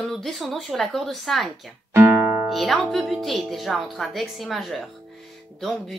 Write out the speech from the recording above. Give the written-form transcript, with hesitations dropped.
Nous descendons sur la corde 5. Et là, on peut buter déjà entre index et majeur. Donc,